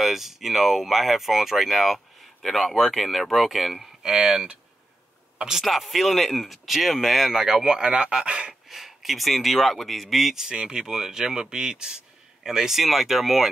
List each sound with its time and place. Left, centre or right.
0.0 s speech: centre
4.0 s speech: centre
8.6 s speech: centre